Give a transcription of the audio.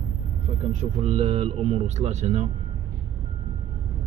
فكنشوفوا الأمور وصلات هنا.